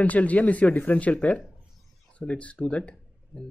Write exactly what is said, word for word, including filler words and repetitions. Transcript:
Differential G M is your differential pair. So let's do that.